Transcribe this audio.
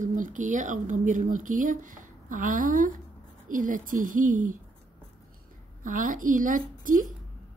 الملكية أو ضمير الملكية، عائلته، عائلتي.